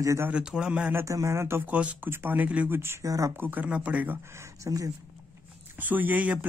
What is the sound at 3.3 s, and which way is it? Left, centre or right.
Speech, right.